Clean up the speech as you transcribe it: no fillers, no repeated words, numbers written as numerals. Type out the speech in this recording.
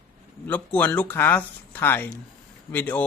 รบกวนลูกค้าถ่าย วิดีโอ